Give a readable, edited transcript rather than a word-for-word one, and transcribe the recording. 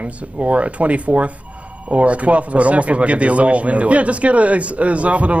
Or a 24th or a 12th of a second. So it almost looks like give the illusion into it. Yeah, just get a dissolve it.